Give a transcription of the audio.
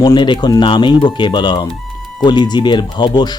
মনে রেখো, নামেইব কেবলম। কলিজীবের ভব।